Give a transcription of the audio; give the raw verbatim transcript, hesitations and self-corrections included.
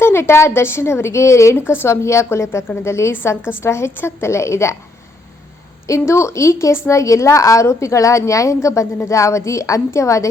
ನಟ ದರ್ಶನ್ ಅವರಿಗೆ ರೇಣುಕಾಸ್ವಾಮಿಯ ಕೊಲೆ ಪ್ರಕರಣದಲ್ಲಿ ಸಂಕಷ್ಟ ಹೆಚ್ಚಾಗ್ತಲೇ ಇದೆ. ಇಂದು ಈ ಕೇಸ್ನ ಎಲ್ಲಾ ಆರೋಪಿಗಳ ನ್ಯಾಯಾಂಗ ಬಂಧನದ ಅವಧಿ ಅಂತ್ಯವಾದ.